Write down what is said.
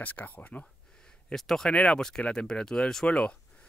Cascajos, ¿no? Esto genera pues que la temperatura del suelo